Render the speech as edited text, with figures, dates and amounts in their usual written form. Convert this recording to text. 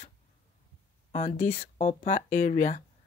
on this upper area.